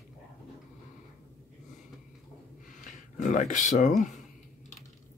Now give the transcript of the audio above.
Like so.